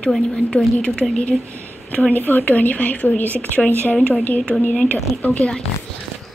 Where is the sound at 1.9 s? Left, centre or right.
Left.